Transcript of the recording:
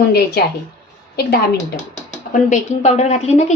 द्यायचे आहे एक 10 मिनटं. आपण बेकिंग पावडर घातली ना की.